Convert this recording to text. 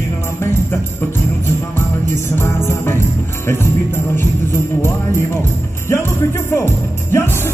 La mente, perché non si fa male che se ne sa bene. E si vita facendo su guai mo. Ya look at your phone, ya look.